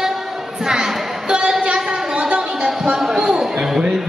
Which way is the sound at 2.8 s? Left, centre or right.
Centre.